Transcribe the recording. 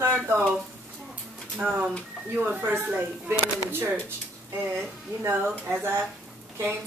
Learned off you and First Lady being in the church, and you know, as I came.